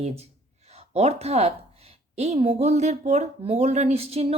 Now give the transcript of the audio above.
অর্থাৎ এই মোগলদের পর মোগলরা নিশ্চিহ্ন।